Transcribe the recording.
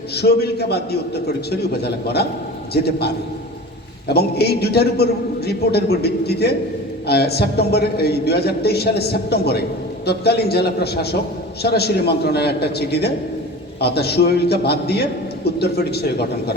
সুয়াবিলকে বাদ দিয়ে উত্তর ফটিকছড়ি উপজেলা করা যেতে পারে। এবং এই দুইটার উপর রিপোর্টের উপর ভিত্তিতে সেপ্টেম্বরে, এই 2023 সালের সেপ্টেম্বরে তৎকালীন জেলা প্রশাসক সরাসরি মন্ত্রণালয়ে একটা চিঠি দেয়, অর্থাৎ সুয়াবিলকে বাদ দিয়ে উত্তর ফটিকছড়ি গঠন করা।